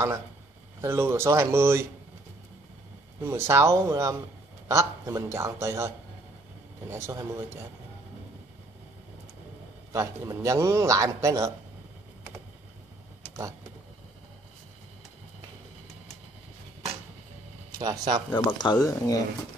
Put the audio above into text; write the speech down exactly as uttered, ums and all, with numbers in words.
Nè, nó lưu vào số hai mươi, mười sáu, mười lăm đó, thì mình chọn tùy thôi. Thì nãy số hai mươi chết rồi, thì mình nhấn lại một cái nữa. Rồi. Rồi xong. Rồi bật thử nghe.